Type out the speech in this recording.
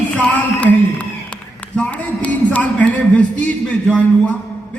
साल पहले, 3.5 साल पहले वेस्टीज में ज्वाइन हुआ।